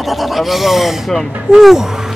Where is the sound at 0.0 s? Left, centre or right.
Centre.